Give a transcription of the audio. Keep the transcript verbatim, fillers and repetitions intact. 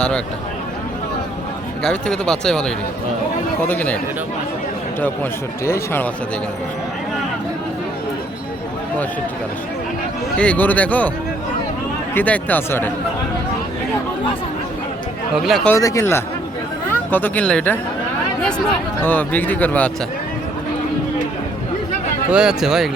আরও একটা গাভীর থেকে তো বাচ্চাই ভালো। এটা কত কিনা? এটা এটা পঁয়ষট্টি। এই ষাঁড় বাচ্চা দিয়ে কিনা পঁয়ষট্টি কালেকশন। কি গরু দেখো, কি দায়িত্ব আছে ওটা? ওগুলা কত দিয়ে কিনলা? কত কিনলা এটা? ও বিক্রি করবা? আচ্ছা, কোথায় যাচ্ছে ভাই?